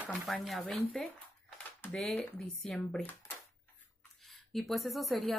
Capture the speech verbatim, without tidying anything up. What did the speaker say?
Campaña veinte de diciembre. Y pues eso sería.